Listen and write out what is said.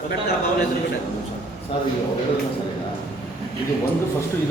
ಅಂಬೇಡ್ಕರ್ ಭವನ ಎದುರುಗಡೆ. ಸರ್, ಇದು ಅವ್ರು ಹೇಳೋದನ್ನ ಸರಿನಾ? ಇದು ಒಂದು ಫಸ್ಟು ಇದು.